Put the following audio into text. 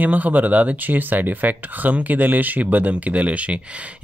مهمه خبره دا ده چې side effect ښه هم کېدلی شي، بد هم کېدلی شي.